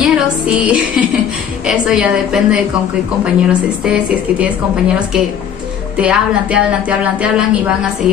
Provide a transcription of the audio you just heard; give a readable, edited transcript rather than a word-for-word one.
Sí, eso ya depende de con qué compañeros estés. Si es que tienes compañeros que te hablan, te hablan, te hablan, te hablan y van a seguir.